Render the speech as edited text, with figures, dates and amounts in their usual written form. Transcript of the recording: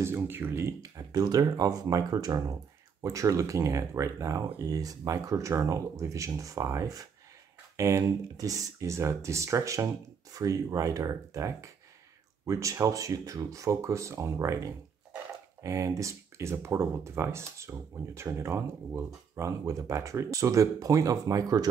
Is Unkyu Lee, a builder of MicroJournal. What you're looking at right now is MicroJournal Revision 5, and this is a distraction-free writer deck, which helps you to focus on writing. And this is a portable device, so when you turn it on, it will run with a battery. So the point of